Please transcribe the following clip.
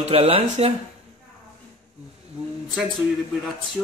Oltre all'ansia? Un senso di liberazione.